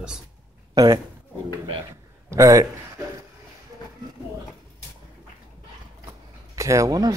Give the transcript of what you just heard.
All right. Go to the bathroom. All right. Okay, I wonder.